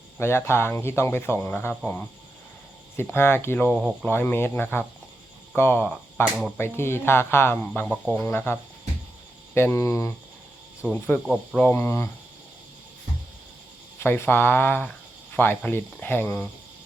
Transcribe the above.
ระยะทางที่ต้องไปส่งนะครับผม 15 กิโล600 เมตรนะครับ ก็ปักหมุดไปที่ท่าข้ามบางปะกงนะครับ เป็นศูนย์ฝึกอบรม ไฟฟ้าฝ่ายผลิตแห่ง